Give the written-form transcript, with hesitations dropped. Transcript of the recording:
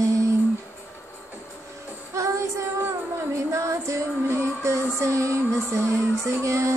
At least it will remind me not to make the same mistakes again.